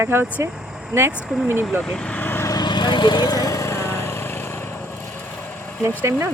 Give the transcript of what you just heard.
দেখা হচ্ছে নেক্সট কোনো মিনি ব্লগে। আমি বেরিয়ে যাই, নেক্সট টাইম না।